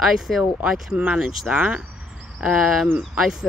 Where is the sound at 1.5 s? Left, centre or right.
Right.